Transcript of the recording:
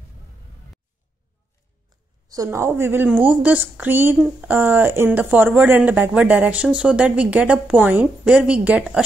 So now we will move the screen in the forward and the backward direction so that we get a point where we get a